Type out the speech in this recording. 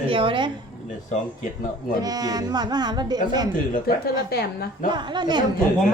เดียวเด้ เนี่ย27เนาะงวดเมื่อกี้ แม่นหมอดมาหาเราเด็ก ก็ซ้ำถือแล้วไป ถึงเทละแต้มนะ เนาะ แล้วเนี่ย ของผม